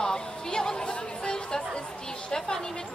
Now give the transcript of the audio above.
74, das ist die Stefanie mit